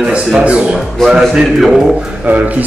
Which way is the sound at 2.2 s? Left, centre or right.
Right.